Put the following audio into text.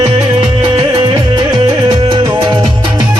(no speech)